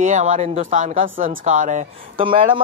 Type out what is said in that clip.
ये हमारे हिंदुस्तान का संस्कार है। तो मैडम।